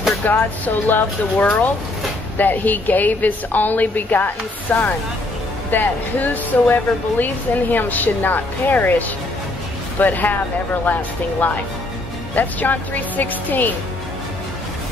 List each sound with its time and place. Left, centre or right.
0.2 s a woman's voice: left